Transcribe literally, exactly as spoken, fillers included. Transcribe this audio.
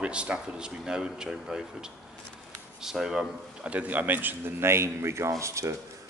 Stafford, as we know, and Joan Beaufort. So um, I don't think I mentioned the name regards to.